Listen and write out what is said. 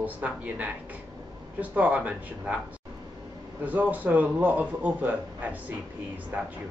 Snap your neck. Just thought I'd mention that. There's also a lot of other SCPs that you